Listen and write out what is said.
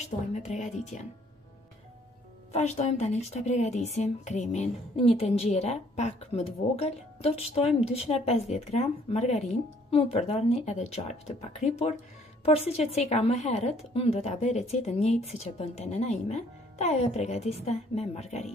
Vazhdojmë me pregatitjen. Vazhdojmë tani që të pregatisim kremin. Në një tenxhere pak më të vogël, do të shtojmë 250 gram margarinë, mund të përdorni edhe gjalpë të pakripur, por siç e ceka më herët, unë do ta bëj recetën njëjtë siç e bënte nëna ime, dhe ajo e pregatiste me margarinë.